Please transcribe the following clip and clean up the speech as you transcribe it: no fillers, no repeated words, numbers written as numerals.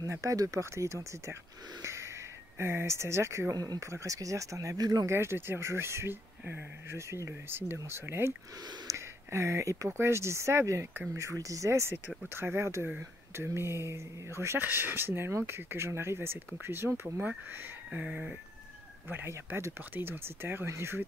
N'a pas de portée identitaire. C'est-à-dire qu'on pourrait presque dire que c'est un abus de langage de dire je suis le signe de mon soleil. Et pourquoi je dis ça? Bien, comme je vous le disais, c'est au travers de mes recherches finalement que j'en arrive à cette conclusion. Pour moi, voilà, il n'y a pas de portée identitaire au niveau